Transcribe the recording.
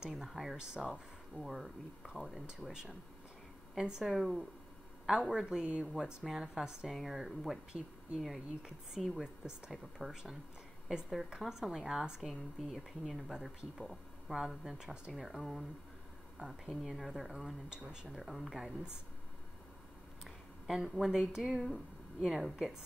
The higher self, or you call it intuition. And so outwardly what's manifesting, or what people, you could see with this type of person, is they're constantly asking the opinion of other people rather than trusting their own opinion or their own intuition, their own guidance. And when they do, get